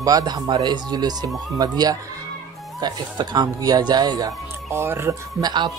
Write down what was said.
बाद हमारे इस जुलूस मोहम्मदिया का इख्तिताम किया जाएगा। और मैं आप।